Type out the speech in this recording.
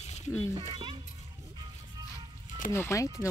สนุกไหมสนุก